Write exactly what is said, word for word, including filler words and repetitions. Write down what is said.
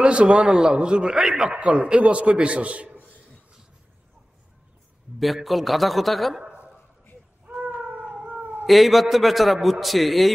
সুবহানাল্লাহ, হুজুর বলে এই বেক্কল, এই বস কই পেয়েছস? বেক্কল গাধা কোথাকার। এইবার তো বেচারা বুঝছে এই।